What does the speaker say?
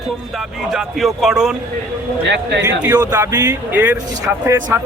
প্রথম দাবি জাতীয়করণ, দ্বিতীয় দাবি এর সাথে সাথে।